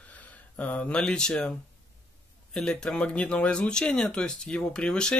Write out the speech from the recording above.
Наличие электромагнитного излучения, то есть его превышение.